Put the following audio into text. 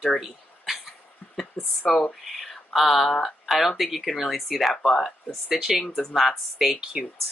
dirty. So I don't think you can really see that, but the stitching does not stay cute.